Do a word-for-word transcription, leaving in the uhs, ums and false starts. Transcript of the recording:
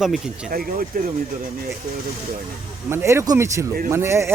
দামে কিনছেন? কালকে ওই তেরোমি ধরে নিয়ে এর উপরে হয়নি। মানে এরকমই ছিল, মানে।